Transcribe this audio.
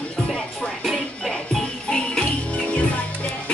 Backtrack, think back, E-V-E, do you like that?